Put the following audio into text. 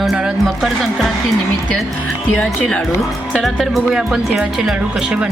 बनवणार आहोत मकर संक्रांती निमित्त तिळाचे लाडू. चला तर बघूया आपण तिळाचे लाडू कसे.